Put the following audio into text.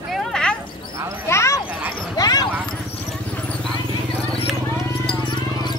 Kêu nó lại. Giao. Giao.